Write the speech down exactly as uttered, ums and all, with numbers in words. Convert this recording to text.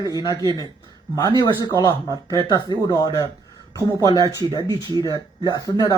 အနာကေနေမာနေဝစကောလာနော်ဖဲတစီဥတော်တဲ့ထုံမပလာချီတဲ့ဒီချီတဲ့လက်စနေ။